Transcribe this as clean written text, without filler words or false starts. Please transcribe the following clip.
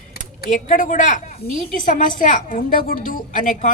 ఎక్కడ కూడా నీటి సమస్య ఉండకూడదు అనే.